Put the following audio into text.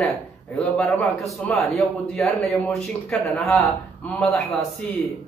Iyadoo baarlamaanka Soomaaliya uu diyaarinayo mooshin ka dhan ahaa madaxdaasi.